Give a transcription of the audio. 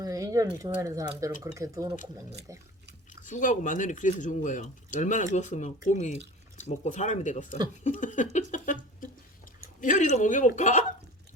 인절미 좋아하는 사람들은 그렇게 넣어놓고 먹는데. 쑥하고 마늘이 그래서 좋은 거예요. 얼마나 좋았으면 곰이 먹고 사람이 되겠어. 미연이도 먹여볼까?